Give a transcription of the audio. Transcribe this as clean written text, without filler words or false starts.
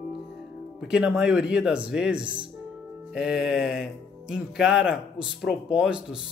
Porque na maioria das vezes encara os propósitos.